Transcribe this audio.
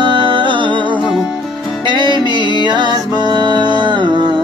Em minhas mãos.